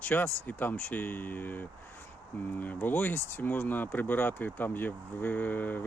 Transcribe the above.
Час, і там ще й вологість можна прибирати, там є.